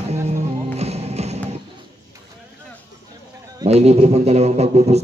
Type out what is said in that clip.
May libre pang dalawang pagbubus.